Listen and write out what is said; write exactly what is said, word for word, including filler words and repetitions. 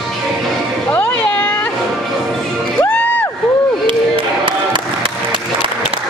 Oh yeah! Woo!